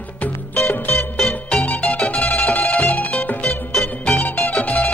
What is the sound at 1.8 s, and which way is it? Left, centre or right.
Music, left.